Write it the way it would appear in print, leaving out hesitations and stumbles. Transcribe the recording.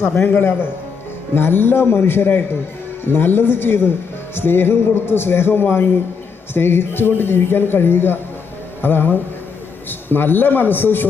സമയം കളയാതെ നല്ല മനുഷ്യരായിട്ട് നല്ലത് ചെയ്ത് സ്നേഹം കൊടുത്ത് സ്നേഹം വാങ്ങി സ്നേഹിച്ചുകൊണ്ട് ജീവിക്കാൻ കഴിയുക, അതാണ് നല്ല മനസ്സ്.